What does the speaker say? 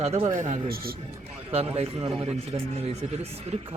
കഥ പറയാൻ ആഗ്രഹിച്ചു. സാറിന്റെ ലൈഫിൽ നടന്നൊരു ഇൻസിഡൻറ്റിനെ ബേസ് ചെയ്തിട്ട് ഒരു.